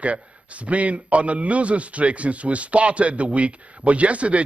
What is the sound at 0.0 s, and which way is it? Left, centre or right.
A man's voice, right.